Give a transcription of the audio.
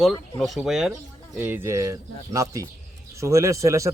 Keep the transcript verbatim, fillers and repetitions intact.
নসুবাইয়ের এই যে নাতি সোহেলের ছেলের সাথে।